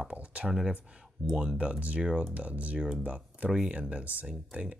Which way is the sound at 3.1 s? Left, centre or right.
Right.